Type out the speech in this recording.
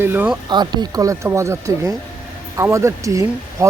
এলো আটি কলেতা বাজার থেকে আমাদের টিম।